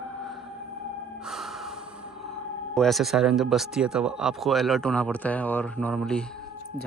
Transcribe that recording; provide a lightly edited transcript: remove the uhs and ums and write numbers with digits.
वो ऐसे सायरन जब बजती है तब आपको अलर्ट होना पड़ता है और नॉर्मली।